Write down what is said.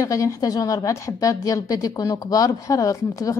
غادي نحتاجو 4 الحبات ديال البيض يكونوا كبار بحرارة المطبخ.